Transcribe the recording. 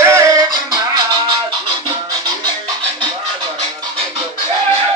(no speech)